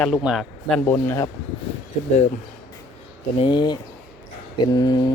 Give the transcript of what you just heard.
ลูกหมากด้านบนนะครับ ชุดเดิม ตัวนี้ เป็น